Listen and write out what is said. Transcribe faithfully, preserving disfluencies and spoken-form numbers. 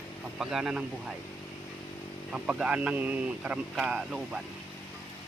Pampagana ng buhay. Pampagaan ng karam- kalooban.